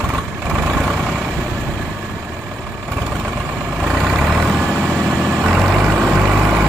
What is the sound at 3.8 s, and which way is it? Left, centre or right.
Vehicle, centre.